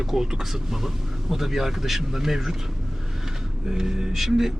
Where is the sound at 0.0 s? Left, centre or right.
Centre.